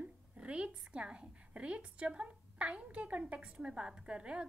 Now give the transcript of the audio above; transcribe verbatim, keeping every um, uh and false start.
Rates क्या हैं? Rates जब हम टाइम के कंटेक्स्ट में बात कर रहे हैं।